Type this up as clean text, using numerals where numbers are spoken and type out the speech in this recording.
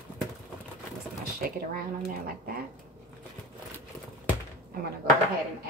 Just going to shake it around on there like that. I'm going to go ahead and